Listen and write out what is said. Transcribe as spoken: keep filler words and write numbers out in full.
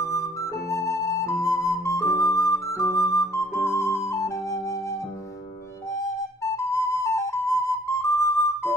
(no speech)